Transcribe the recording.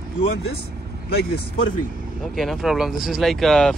You want this? Like this, for free. Okay, no problem. This is like.